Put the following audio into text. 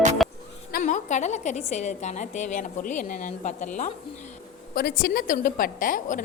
நம்ம கடலைக்கறி செய்கிறதுக்கான தேவையான பொருள் என்னென்னு பார்த்துடலாம். ஒரு சின்ன துண்டு பட்டை, ஒரு